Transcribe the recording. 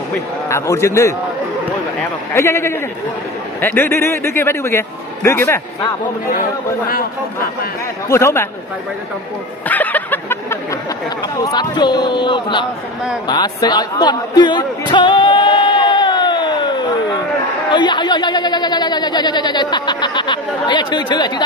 អាបងអូនជើងឌឺអីយ៉ាយ៉ាយ៉ាឌឺឌឺឌឺគេបែឌឺគេឌឺគេបែពោះធំបាទ ពោធិ៍សាត់ចូលថ្នាក់បាទសេឲ្យបនទាញឈើអាយ៉ាយ៉ាយ៉ាយ៉ាយ៉ាយ៉ាយ៉ាយ៉ាយ៉ាយ៉ាយ៉ាយ៉ាឈឺឈឺឈឺ។